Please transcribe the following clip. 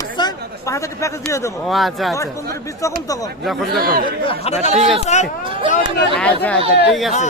5,000 package দিয়ে দেবো। ও আচ্ছা আচ্ছা, 15 20 তখন তখন যখন তখন। ঠিক আছে, আচ্ছা আচ্ছা ঠিক আছে।